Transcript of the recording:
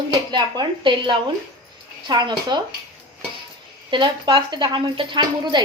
घेतलं आपण तेल लावून छान असं, त्याला 5 ते 10 मिनटं छान मुरू द्यायचं.